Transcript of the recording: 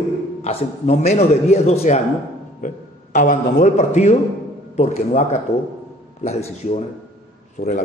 Hace no menos de 10, 12 años, abandonó el partido porque no acató las decisiones sobre la